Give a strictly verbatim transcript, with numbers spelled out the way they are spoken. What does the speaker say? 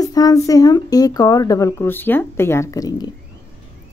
स्थान से हम एक और डबल क्रोशिया तैयार करेंगे।